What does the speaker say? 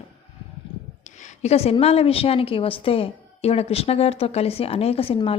ఇక సినిమాల విషయానికి వస్తే ఈవిడ కృష్ణ గారితో కలిసి అనేక సినిమాలు.